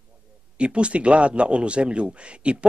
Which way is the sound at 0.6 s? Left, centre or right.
Right.